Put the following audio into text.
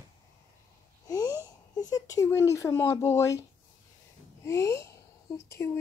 Hey? Is that too windy for my boy? Hey? It's too